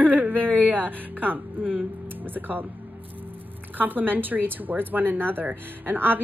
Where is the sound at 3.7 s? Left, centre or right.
Right.